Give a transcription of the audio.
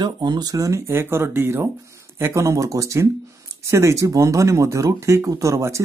ଅନୁଶୀଳନୀ 1ର D ର 1 number question ସେ ଦେଇଛି, ବନ୍ଧନୀ ମଧ୍ୟରୁ ଠିକ ଉତ୍ତର ବାଛି।